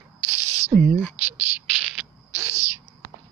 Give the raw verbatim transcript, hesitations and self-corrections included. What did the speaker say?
Mm.